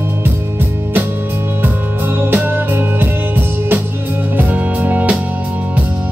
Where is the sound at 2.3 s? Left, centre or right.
Right.